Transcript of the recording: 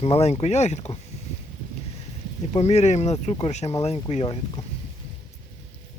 Маленьку ягідку. І поміряємо на цукор ще маленьку ягідку.